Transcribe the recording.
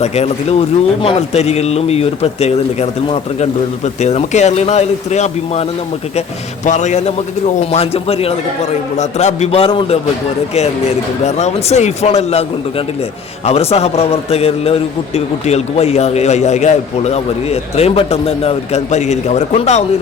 കേരളത്തിലെ ഓരോ മണൽത്തരികളിലും ഈ ഒരു പ്രത്യേകത ഉണ്ട്. കേരളത്തിൽ മാത്രം കണ്ടുവരുന്ന പ്രത്യേകത. നമ്മൾ കേരളീയനായാലും ഇത്രയും അഭിമാനം നമുക്കൊക്കെ പറയാൻ, നമുക്ക് രോമാഞ്ചം വരികയാണെന്നൊക്കെ പറയുമ്പോൾ അത്ര അഭിമാനമുണ്ട് നമുക്ക് ഓരോ കേരളീയർക്കും. കാരണം അവൻ സേഫാണ് എല്ലാം കൊണ്ടും. കണ്ടില്ലേ, അവരെ സഹപ്രവർത്തകരിലെ ഒരു കുട്ടികൾക്ക് വയ്യായികയായപ്പോൾ അവർ എത്രയും പെട്ടെന്ന് തന്നെ അവർക്ക് അത് പരിഹരിക്കാം, അവരെ കൊണ്ടാവുന്ന.